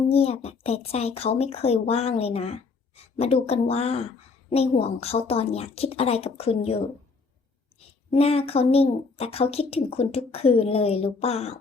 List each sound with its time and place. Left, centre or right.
0.1 s speech: left
8.1 s speech: left